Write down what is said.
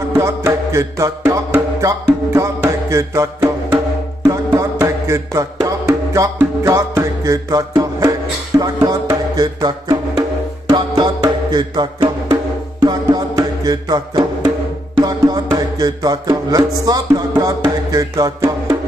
Taka teke taka, ka ka teke taka, taka teke taka, ka ka teke taka, hey, taka teke taka, taka teke taka, taka teke taka, taka teke taka. Let's start taka teke taka.